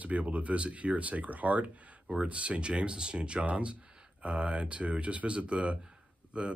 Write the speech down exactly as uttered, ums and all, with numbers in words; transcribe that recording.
To be able to visit here at Sacred Heart or at Saint James and Saint John's, uh, and to just visit the, the,